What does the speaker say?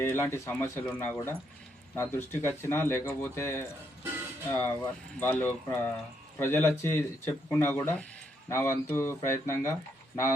ఎలాంటి సమస్యలు ఉన్నా కూడా నా దృష్టికి వచ్చినా లేకపోతే వాళ్ళు ప్రజలు వచ్చి చెప్పుకున్నా కూడా నా వంతు ప్రయత్నంగా నా.